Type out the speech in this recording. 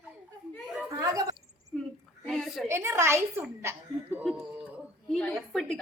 ഇനി റൈസ് ഉണ്ട്.